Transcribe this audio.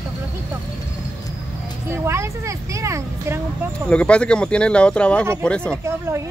Flojito. Igual esos se estiran un poco. Lo que pasa es que como tiene la otra abajo, por eso.